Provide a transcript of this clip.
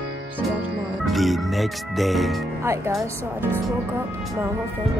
See y'all tomorrow. The next day. Alright guys, so I just woke up. My whole family.